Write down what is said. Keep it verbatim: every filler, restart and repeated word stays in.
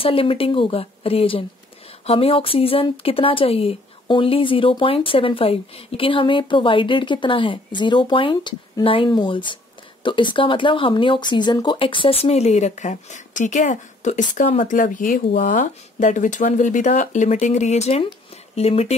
सा लिमिटिंग होगा रिएजेंट? हमें ऑक्सीजन कितना चाहिए? Only zero point seven five, लेकिन हमें प्रोवाइडेड कितना है? Zero point nine moles. तो इसका मतलब हमने ऑक्सीजन को एक्सेस में ले रखा है, ठीक है। तो इसका मतलब ये हुआ that which one will be the limiting reagent? Limiting.